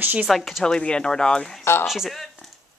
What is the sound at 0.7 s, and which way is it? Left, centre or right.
Speech, centre.